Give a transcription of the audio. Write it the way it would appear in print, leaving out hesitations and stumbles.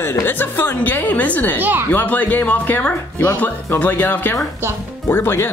It's a fun game, isn't it? Yeah. You want to play a game off camera? You want to play again off camera? Yeah. We're going to play again.